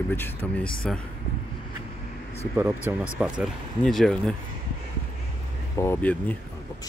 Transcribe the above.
Być to miejsce super opcją na spacer niedzielny, poobiedni albo przy.